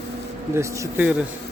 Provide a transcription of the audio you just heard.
Десь 4.